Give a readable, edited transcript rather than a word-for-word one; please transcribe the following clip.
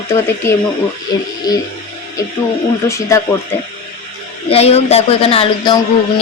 করতে করতে একটু উল্টো সিধা করতে। যাই হোক, দেখো এখানে আলুর দম, ঘুগনি।